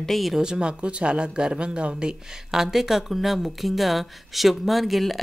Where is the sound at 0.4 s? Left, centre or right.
Right.